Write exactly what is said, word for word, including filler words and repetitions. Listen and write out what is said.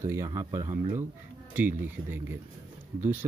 तो यहाँ पर हम लोग टी लिख देंगे। दूसरा।